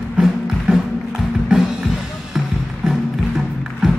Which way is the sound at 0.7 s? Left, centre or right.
Centre.